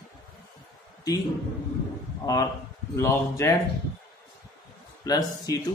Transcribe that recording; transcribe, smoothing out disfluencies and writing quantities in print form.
T और log z plus c2।